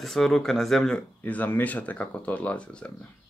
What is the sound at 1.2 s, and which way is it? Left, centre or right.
Speech, left.